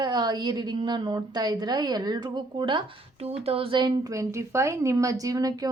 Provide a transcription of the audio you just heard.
ಈ ರೀಡಿಂಗ್ನ ನೋಡ್ತಾ ಇದ್ದೀರಾ, ಎಲ್ರಿಗೂ ಕೂಡ 2025 ನಿಮ್ಮ ಜೀವನಕ್ಕೆ.